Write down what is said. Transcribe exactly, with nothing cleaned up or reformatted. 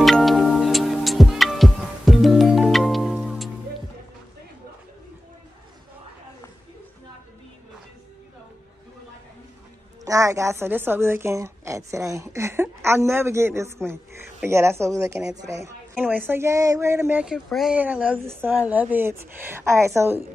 All right, guys, so this is what we're looking at today. I never get this one, but yeah, that's what we're looking at today. Anyway, so yay, we're at American Freight. I love this store. I love it. All right, so.